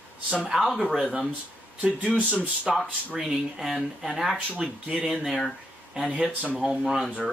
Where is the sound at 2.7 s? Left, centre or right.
Centre.